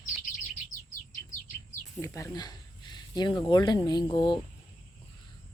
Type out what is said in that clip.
இங்கே பாருங்கள், இவங்க கோல்டன் மேங்கோ.